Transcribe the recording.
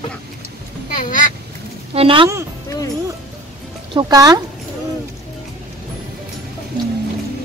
Enak? Suka?